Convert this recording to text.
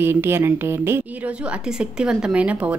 ఏంటి అని అంటే అండి, ఈరోజు అతి శక్తివంతమైన పౌర్ణమి.